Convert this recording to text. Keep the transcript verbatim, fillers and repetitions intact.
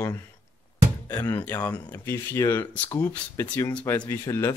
Ähm, ja, wie viel Scoops beziehungsweise wie viel Löffel.